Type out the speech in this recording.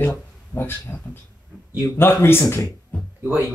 It actually happened. You Not recently. You what? You